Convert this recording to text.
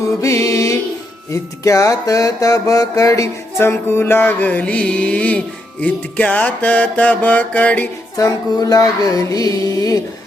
उभी. इतक्यात तबकडी चमकू लागली, इतक्यात तबकडी चमकू लागली.